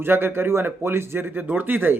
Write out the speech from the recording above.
ઉજાગર કર્યું અને પોલીસ જે રીતે દોડતી થઈ.